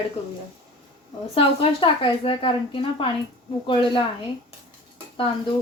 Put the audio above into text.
Add करूया. सावकाश टाकायचं आहे, कारण की ना पाणी उकळलेलं आहे. तांदूळ.